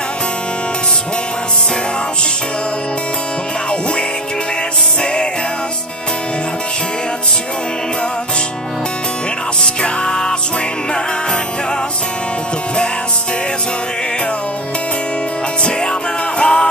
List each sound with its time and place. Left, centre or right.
9.6 s music: left
15.6 s music: left